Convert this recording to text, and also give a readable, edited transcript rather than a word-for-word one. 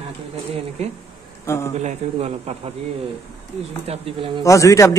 এনেকে পেলাই এইটো পাথৰ দি জুই তাপ দি পেলাই। জুই তাপ।